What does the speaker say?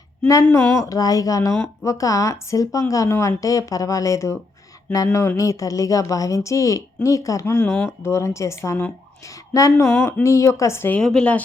నన్ను రాయిగాను ఒక శిల్పంగాను అంటే పర్వాలేదు. నన్ను నీ తల్లిగా భావించి నీ కర్మలను దూరం చేస్తాను. నన్ను నీ యొక్క శ్రేయోభిలాష.